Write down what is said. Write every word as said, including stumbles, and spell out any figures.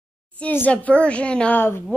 This is a version of